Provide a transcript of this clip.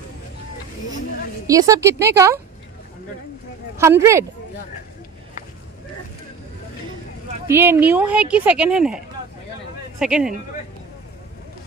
ये सब कितने का? 100। ये न्यू है कि सेकेंड हैंड है? Second hand.